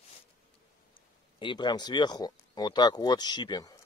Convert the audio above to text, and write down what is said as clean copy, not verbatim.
И прям сверху вот так вот щипем.